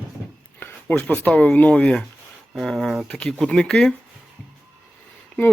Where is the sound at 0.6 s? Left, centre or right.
Left.